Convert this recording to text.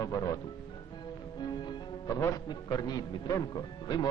Обороту. Колгоспник Корній Дмитренко вимог.